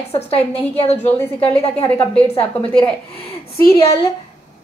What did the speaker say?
Subscribe नहीं किया तो जल्दी से कर ले ताकि हर एक अपडेट्स आपको मिलती रहे। सीरियल।